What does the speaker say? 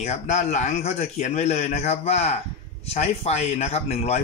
ครับด้านหลังเขาจะเขียนไว้เลยนะครับว่าใช้ไฟนะครับ100